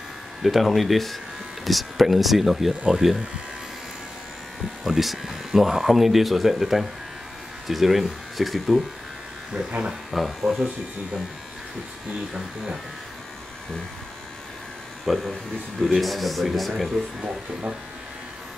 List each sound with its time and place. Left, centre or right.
0.4 s speech: centre
4.8 s speech: centre
9.5 s speech: right
10.4 s speech: centre
15.1 s speech: centre
17.2 s speech: right